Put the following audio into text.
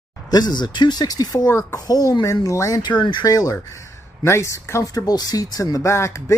This is a 264 Coleman Lantern trailer. Nice, comfortable seats in the back.